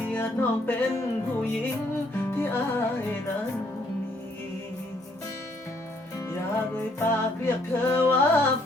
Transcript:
ยดน้องเป็นผู้หญิงที่อ้ายนั้นมี อยากเอ่ยปากเรียกเธอว่า